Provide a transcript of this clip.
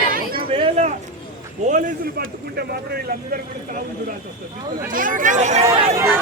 ఒకవేళ పోలీసులు పట్టుకుంటే మాత్రం వీళ్ళందరూ కూడా చావులు చూడాల్సి వస్తుంది.